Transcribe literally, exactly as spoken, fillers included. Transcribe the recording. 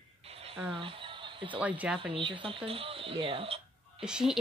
Oh. Is it like Japanese or something? Yeah. Is she